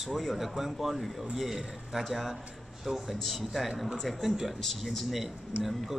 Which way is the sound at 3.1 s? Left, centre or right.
Centre.